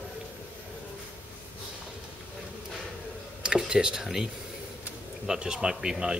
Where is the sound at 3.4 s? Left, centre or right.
Centre.